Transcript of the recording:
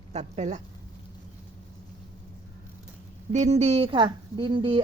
ตัดไปละ ดินดีค่ะ ดินดี